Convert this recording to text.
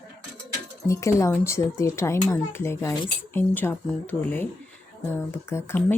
ನಿಕಲ್ಲ ಒಂಜಿ ಸರ್ತಿ try ಮನ್ಪುಲೆ guys, ಎಂಚ ಆಪುಂಡು ತೂಲೆ. ಬೊಕ ಕಮೆಂಟ್.